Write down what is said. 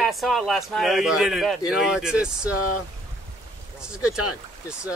I saw it last night. No, you didn't. You know, it's this is a good time. Just.